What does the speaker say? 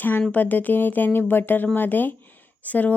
छान पद्धतीने त्यांनी बटरमध्ये सर्व.